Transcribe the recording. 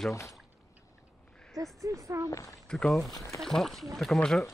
Wziął. To jest ten sam. Tylko może.